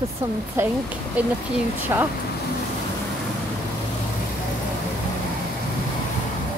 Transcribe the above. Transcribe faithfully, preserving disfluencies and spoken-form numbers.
Something in the future.